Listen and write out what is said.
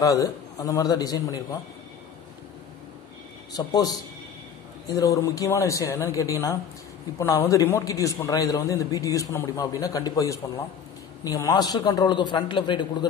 வராது. அந்த மாதிரி தான் டிசைன் பண்ணியிருக்கோம். சப்போஸ் இதில் ஒரு முக்கியமான விஷயம் என்னென்னு கேட்டிங்கன்னா, இப்போ நான் வந்து remote kit use பண்ணுறேன், இதில் வந்து இந்த பிடி யூஸ் பண்ண முடியுமா அப்படின்னா கண்டிப்பாக யூஸ் பண்ணலாம். நீங்கள் மாஸ்டர் கண்ட்ரோலுக்கு front left right கொடுக்குற.